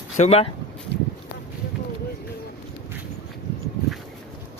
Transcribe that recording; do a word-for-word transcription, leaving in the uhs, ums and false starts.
સુબા.